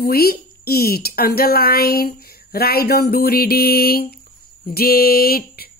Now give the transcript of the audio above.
We eat. Underline, write down, do reading, date.